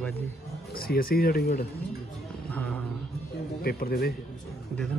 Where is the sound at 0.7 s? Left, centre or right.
Left.